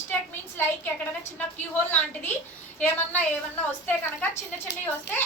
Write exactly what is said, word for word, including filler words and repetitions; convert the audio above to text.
Mistake means like ఎక్కడైనా చిన్న key hole లాంటిది ఏమన్నా ఏమన్నా వస్తే కనుక, చిన్న చిన్నవి వస్తే.